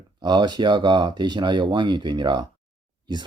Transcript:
아하시야가 대신하여 왕이 되니라.